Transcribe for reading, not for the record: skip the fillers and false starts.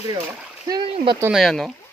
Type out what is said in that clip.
Yan yung bato na yan, no?